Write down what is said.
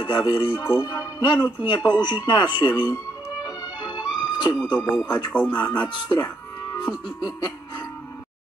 Gavilíku, nenuť mě použít násilí. Chci mu tou bouchačkou nahnat strach.